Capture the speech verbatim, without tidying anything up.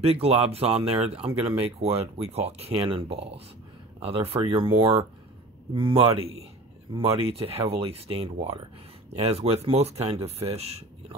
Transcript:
Big globs on there. I'm gonna make what we call cannonballs. Uh, they're for your more muddy, muddy to heavily stained water. As with most kinds of fish, you know,